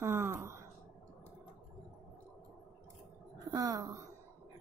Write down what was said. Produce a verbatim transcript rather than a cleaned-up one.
啊啊。